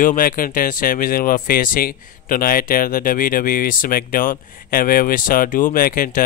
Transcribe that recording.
Drew McIntyre and Sami Zayn were facing tonight at the WWE SmackDown, and where we saw Drew McIntyre.